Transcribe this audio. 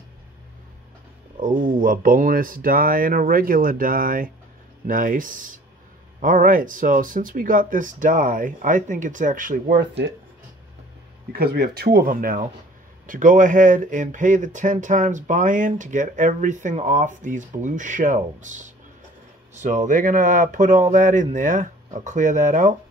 Oh, a bonus die and a regular die. Nice. Alright, so since we got this die, I think it's actually worth it, because we have two of them now, to go ahead and pay the 10 times buy-in to get everything off these blue shelves. So they're going to put all that in there. I'll clear that out.